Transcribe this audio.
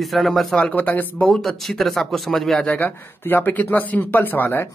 तीसरा नंबर सवाल को बताएंगे, बहुत अच्छी तरह से आपको समझ में आ जाएगा। तो यहाँ पे कितना सिंपल सवाल है।